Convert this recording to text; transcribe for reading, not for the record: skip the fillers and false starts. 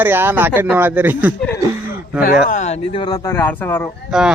ಯಾ ನಾಲ್ಕೈದು ನೋಡತ್ತೀರಿ ನೋಡ್ರಿ. ನಿಧಿ ಬರತ್ತಾವ್ರಿ 6000.